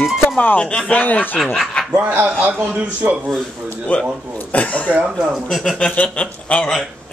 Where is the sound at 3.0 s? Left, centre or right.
Right.